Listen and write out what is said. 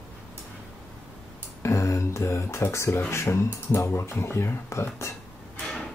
And text selection not working here, but.